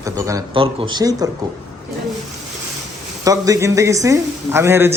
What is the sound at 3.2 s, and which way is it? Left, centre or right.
A man's voice, centre.